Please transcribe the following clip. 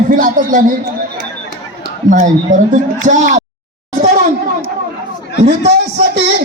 Refill आताच नाही नाही, परंतु 4 कडून रितेश साठी.